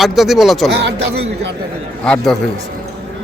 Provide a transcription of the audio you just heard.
আট দাঁতই বলা চলে। 8 দাঁত হয়ে গেছে, 8 দাঁত হয়ে গেছে। আট দাঁত হয়ে গেছে।